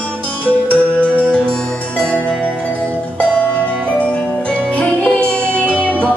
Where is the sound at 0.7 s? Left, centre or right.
Left.